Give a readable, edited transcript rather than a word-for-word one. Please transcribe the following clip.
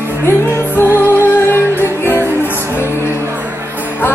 Informed against me.